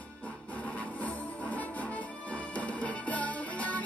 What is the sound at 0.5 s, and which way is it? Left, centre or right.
Music, left.